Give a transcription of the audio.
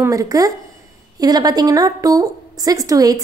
இருக்குது. இதில் பார்த்தீங்கன்னா 2628.